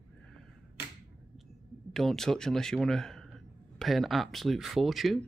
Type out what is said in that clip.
Don't touch unless you want to pay an absolute fortune.